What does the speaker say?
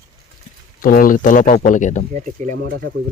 তলৰ পৰা ওপৰলৈকে একদম।